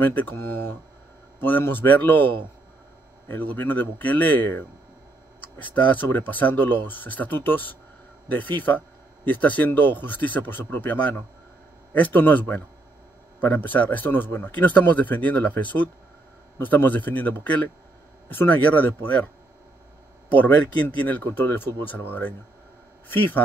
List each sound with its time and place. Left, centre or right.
0.0 s a man's voice: left
20.3 s a man's voice: left